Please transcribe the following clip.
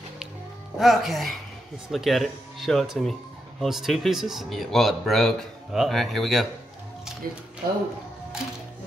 Okay. Let's look at it. Show it to me. Oh, it's two pieces? Yeah, well, it broke. Uh-oh. All right, here we go. Oh.